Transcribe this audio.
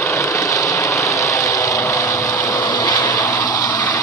(no speech)